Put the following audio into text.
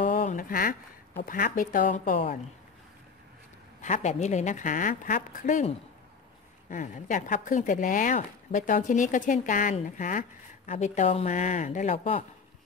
องนะคะเอาพับใบตองก่อน พับแบบนี้เลยนะคะ พับครึ่ง หลังจากพับครึ่งเสร็จแล้ว ใบตองชิ้นนี้ก็เช่นกันนะคะ เอาใบตองมาแล้วเราก็